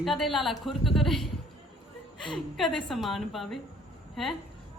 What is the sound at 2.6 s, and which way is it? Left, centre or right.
A woman's voice, centre.